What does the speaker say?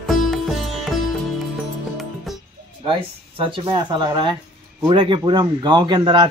Guys सच में ऐसा लग रहा है पूरे के पूरे हम गांव के अंदर आ।